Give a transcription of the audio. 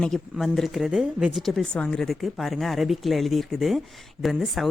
இன்னைக்கு வந்திருக்கிறது வெஜிடபிள்ஸ் வாங்குறதுக்கு. பாருங்கள், அரபிக்கில் எழுதியிருக்குது. இது வந்து.